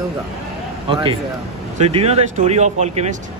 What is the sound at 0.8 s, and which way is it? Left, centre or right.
Speech, centre.